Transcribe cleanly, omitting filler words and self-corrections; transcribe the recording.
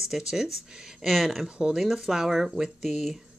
Stitches, and I'm holding the flower with the